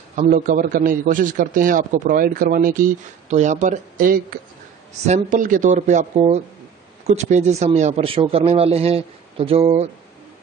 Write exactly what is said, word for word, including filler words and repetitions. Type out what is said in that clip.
हम लोग कवर करने की कोशिश करते हैं आपको प्रोवाइड करवाने की। तो यहाँ पर एक सैंपल के तौर पे आपको कुछ पेजेस हम यहाँ पर शो करने वाले हैं। तो जो।